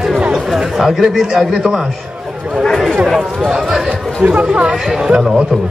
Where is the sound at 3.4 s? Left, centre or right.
Centre.